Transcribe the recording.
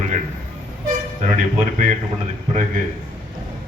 அவர்கள் தன்னுடைய பொறுப்பை ஏற்றுக்கொண்டதுக்கு பிறகு.